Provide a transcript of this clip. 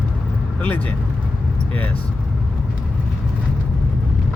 Religion. Yes.